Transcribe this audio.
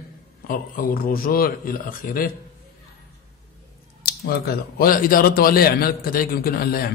أو الرجوع إلى آخره وهكذا. وإذا أردت أن لا يعمل كذلك يمكن أن لا يعمل.